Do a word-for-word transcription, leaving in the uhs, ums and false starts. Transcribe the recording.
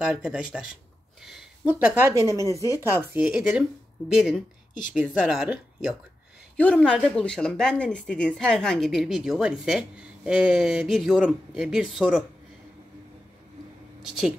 Arkadaşlar. Mutlaka denemenizi tavsiye ederim. Verin, hiçbir zararı yok. Yorumlarda buluşalım. Benden istediğiniz herhangi bir video var ise bir yorum, bir soru, çiçek.